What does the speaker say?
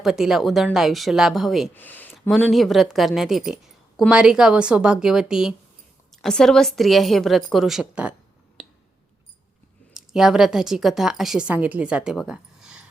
पतीला उदंड आयुष्य लाभावे म्हणून हे व्रत करण्यात येते. कुमारिका व सौभाग्यवती सर्व स्त्रिया हे व्रत करू शकतात. या व्रताची कथा अशी सांगितली जाते बघा.